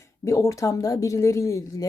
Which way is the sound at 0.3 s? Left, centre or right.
Left.